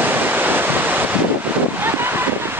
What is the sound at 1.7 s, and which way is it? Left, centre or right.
Wind noise, right.